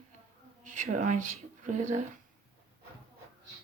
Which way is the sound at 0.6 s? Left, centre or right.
Right.